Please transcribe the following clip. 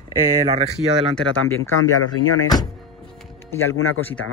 La rejilla delantera también cambia, los riñones y alguna cosita.